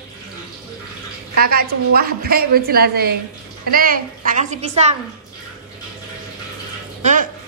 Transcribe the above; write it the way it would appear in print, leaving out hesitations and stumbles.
Kakak cuapek gue jelasin. Ini tak kasih pisang. Eh.